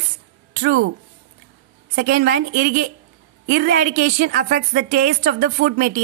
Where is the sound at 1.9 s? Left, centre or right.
Right.